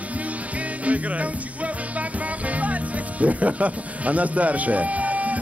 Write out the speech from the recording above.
Она старшая.